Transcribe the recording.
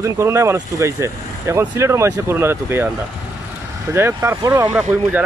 এতদিন করোনায় মানুষ তুকাইছে, এখন সিলেটর মানষে করোনারে তুকাইয়া আনরা। তো যাই হোক, তারপরেও আমরা কইমু যারা